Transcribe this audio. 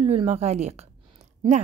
المغاليق. نعم.